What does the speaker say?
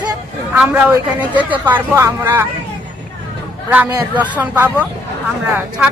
আমরা ওইখানে যেতে পারবো, আমরা রামের দর্শন পাবো, আমরা।